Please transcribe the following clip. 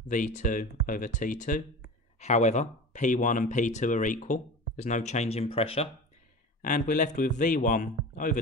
V2 over T2. However, P1 and P2 are equal. There's no change in pressure. And we're left with V1 over